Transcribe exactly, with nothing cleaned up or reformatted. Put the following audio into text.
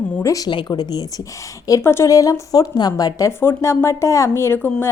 মুড়ে সেলাই করে দিয়েছি। এরপর চলে এলাম ফোর্থ নাম্বারটায়। ফোর্থ নাম্বারটায় আমি এরকম।